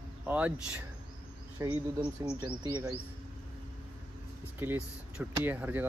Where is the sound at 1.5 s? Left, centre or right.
Centre.